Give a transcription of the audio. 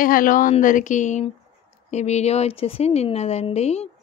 Hello అందరికీ. ఈ video వచ్చేసి నిన్నదండి.